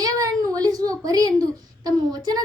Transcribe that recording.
ದೇವರನ್ನು ಒಲಿಸುವ ಪರಿ ಎಂದು ತಮ್ಮ ವಚನ.